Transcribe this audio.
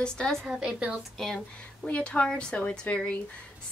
This does have a built-in leotard, so it's very